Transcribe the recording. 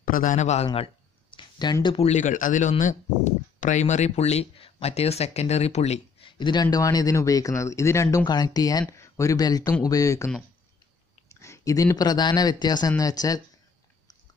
പ്രധാന ഭാഗങ്ങൾ. രണ്ട് പുള്ളികൾ, അതിലൊന്ന് പ്രൈമറി പുള്ളി, മറ്റേത് സെക്കൻഡറി പുള്ളി. ഇത് രണ്ടുമാണ് ഇതിന് ഉപയോഗിക്കുന്നത്. ഇത് രണ്ടും കണക്ട് ചെയ്യാൻ ഒരു ബെൽറ്റും ഉപയോഗിക്കുന്നു. ഇതിന് പ്രധാന വ്യത്യാസം എന്ന് വെച്ചാൽ.